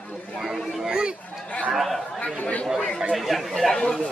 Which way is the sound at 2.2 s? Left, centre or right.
Left.